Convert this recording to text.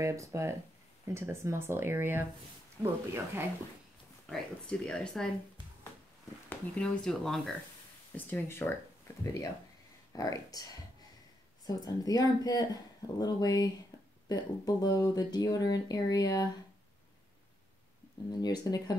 Ribs, but into this muscle area will be okay. All right, let's do the other side. You can always do it longer. Just doing short for the video. All right, so it's under the armpit, a little way bit below the deodorant area. And then you're just gonna come